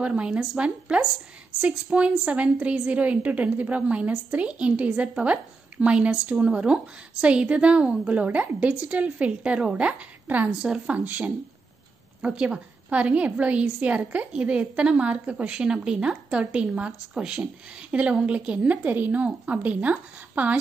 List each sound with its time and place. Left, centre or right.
0.0 s a woman's voice: centre
10.5 s a woman's voice: centre